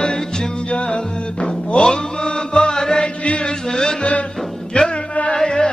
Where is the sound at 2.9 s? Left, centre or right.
Left.